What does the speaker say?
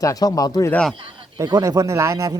จากช่องบ่าวตุ้ยเด้อ ไปกดให้เพิ่นหลายๆแหน่พี่